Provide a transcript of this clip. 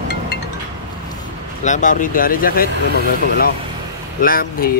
Lam bao rin từ A đến Z hết nên mọi người không phải lo. Lam thì.